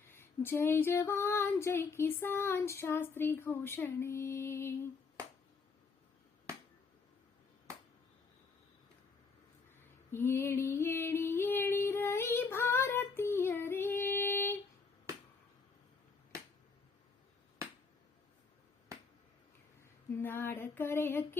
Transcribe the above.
ಜೈ ಜವಾನ್ ಜೈ ಕಿಸಾನ್ ಶಾಸ್ತ್ರಿ ಘೋಷಣೆ. ಏಳಿ ಏಳಿ ಏಳಿರೈ ಭಾರತೀಯರೇ, ನಾಡ ಕರೆಯಕ್ಕೆ.